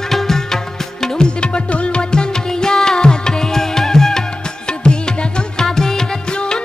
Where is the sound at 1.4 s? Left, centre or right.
Left.